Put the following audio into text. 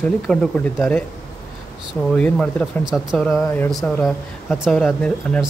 ಕಂಡುಕೊಂಡಿದ್ದಾರೆ. ಸೊ ಏನು ಮಾಡ್ತೀರಾ ಫ್ರೆಂಡ್ಸ್, 10,000, 2,000, 10,000, 15, 12.